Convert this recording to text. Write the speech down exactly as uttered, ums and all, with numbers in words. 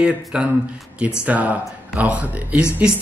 Dann geht's da auch, ist, ist